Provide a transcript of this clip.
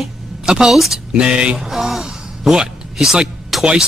Opposed? Nay. What? He's like twice.